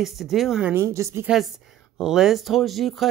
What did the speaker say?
To do, honey. Just because Liz told you